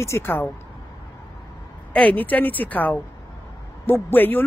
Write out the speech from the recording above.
Tìkà o, ẹ ní tẹ́nítìkà o, gbogbo ẹ̀yin.